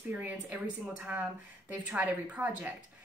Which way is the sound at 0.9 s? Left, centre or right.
Right.